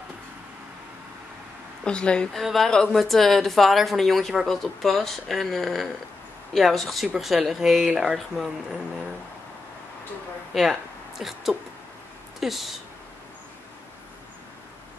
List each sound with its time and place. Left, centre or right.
1.9 s a woman's voice: centre
2.4 s speech: centre
10.5 s a sound: centre
12.4 s speech: centre